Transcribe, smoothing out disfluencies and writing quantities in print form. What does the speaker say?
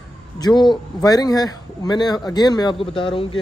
जो वायरिंग है, मैंने अगेन मैं आपको बता रहा हूँ कि।